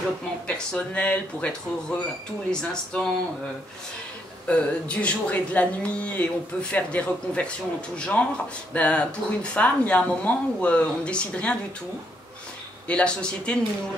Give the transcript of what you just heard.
Développement personnel pour être heureux à tous les instants du jour et de la nuit, et on peut faire des reconversions en tout genre. Ben, pour une femme, il y a un moment où on ne décide rien du tout et la société nous